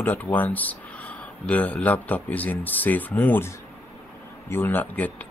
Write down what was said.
That once the laptop is in safe mode, you will not get